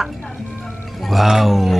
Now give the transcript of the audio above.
Wow.